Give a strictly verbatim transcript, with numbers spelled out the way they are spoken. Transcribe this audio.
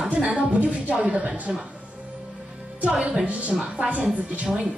这难道不就是教育的本质吗？教育的本质是什么？发现自己，成为你。